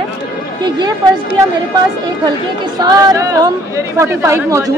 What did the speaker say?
कि ये फ़र्ज़ किया मेरे पास एक हल्के के सारे फॉर्म 45 मौजूद।